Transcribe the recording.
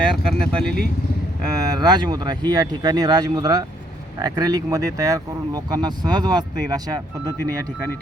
तयार करण्यात आलेली राजमुद्रा ही या ठिकाणी राजमुद्रा ॲक्रेलिकमध्ये तयार करून लोकांना सहज वाचता येईल अशा पद्धतीने या ठिकाणी.